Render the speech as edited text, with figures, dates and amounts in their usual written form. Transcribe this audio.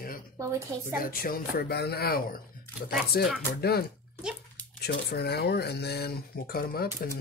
Yep. While we taste them. We gotta chill them for about an hour. But that's it. We're done. Yep. Chill it for an hour, and then we'll cut them up and